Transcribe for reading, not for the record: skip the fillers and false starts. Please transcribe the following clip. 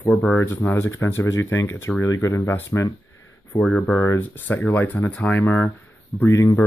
For birds, it's not as expensive as you think. It's a really good investment for your birds. Set your lights on a timer. Breeding birds.